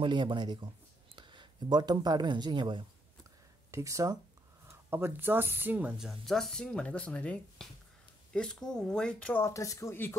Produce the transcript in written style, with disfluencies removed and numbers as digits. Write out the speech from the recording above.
मैले यहाँ बनाइदिएको बटम पार्टमै हुन्छ, यहाँ भयो, ठिक छ। अब जसिङ भन्छ। जसिङ भनेको भन्दाखेरि यसको वेट र अफ यसको इक्वल।